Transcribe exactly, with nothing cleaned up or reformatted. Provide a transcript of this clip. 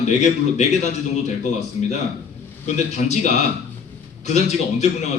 네 개 블록, 네 개 단지 정도 될 것 같습니다. 그런데 단지가 그 단지가 언제 분양할지.